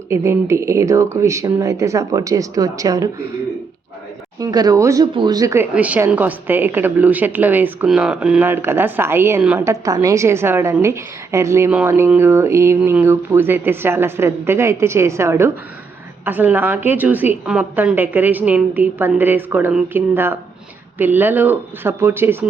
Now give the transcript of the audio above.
ఇదేంటి ఏదో ఒక విషయంలో అయితే సపోర్ట్ చేస్తూ వచ్చారు. ఇంకా రోజు పూజకి విషయానికి వస్తే ఇక్కడ బ్లూ షర్ట్లో వేసుకున్న ఉన్నాడు కదా సాయి అనమాట, తనే చేసేవాడండి. Early morning evening పూజ అయితే చాలా శ్రద్ధగా అయితే చేసేవాడు. అసలు నాకే చూసి మొత్తం డెకరేషన్ ఏంటి, పందిరేసుకోవడం, కింద పిల్లలు సపోర్ట్ చేసిన.